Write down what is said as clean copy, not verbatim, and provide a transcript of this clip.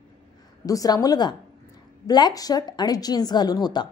दुसरा मुलगा black shirt आणि जीन्स घालून होता.